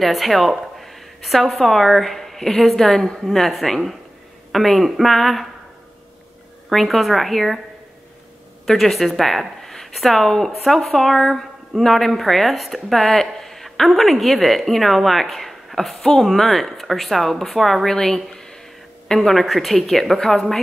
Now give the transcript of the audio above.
Does help. So far, it has done nothing. I mean, my wrinkles right here, they're just as bad. So far, not impressed, but I'm gonna give it, you know, like a full month or so before I really am gonna critique it, because maybe